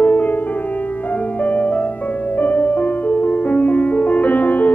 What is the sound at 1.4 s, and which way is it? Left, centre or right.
Music, left.